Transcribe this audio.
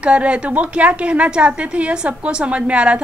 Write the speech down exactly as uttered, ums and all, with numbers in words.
कर रहे थे। वो क्या कहना चाहते थे, यह सबको समझ में आ रहा था।